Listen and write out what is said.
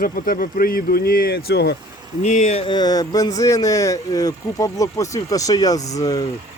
Вже по тебе приїду, ні цього, ні бензини, купа блокпостів, та ще я з.